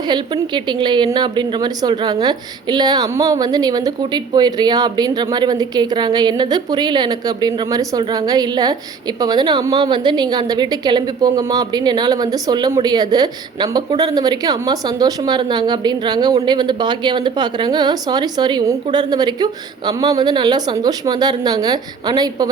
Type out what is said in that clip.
ஹெல்ப்புன்னு கேட்டிங்களே என்ன அப்படின்ற மாதிரி சொல்கிறாங்க. இல்லை அம்மா வந்து நீ வந்து கூட்டிகிட்டு போயிடுறியா அப்படின்ற மாதிரி வந்து கேட்குறாங்க. என்னது புரியல எனக்கு அப்படின்ற மாதிரி சொல்கிறாங்க. இல்லை இப்போ வந்து நான் அம்மா வந்து நீங்கள் அந்த வீட்டுக்கு கிளம்பி போங்கம்மா அப்படின்னு என்னால் வந்து சொல்ல முடியாது. நம்ம கூட இருந்த வரைக்கும் அம்மா சந்தோஷமாக இருந்தாங்க அப்படின்றாங்க. உடனே வந்து பாக்யா வந்து பார்க்குறாங்க. சாரி சாரி, உன் கூட இருந்த வரைக்கும் அம்மா வந்து நல்லா சந்தோஷமாக தான் இருந்தாங்க. ஆனால் இப்போ